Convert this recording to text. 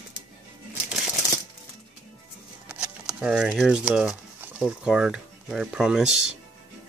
Alright, here's the code card I promise.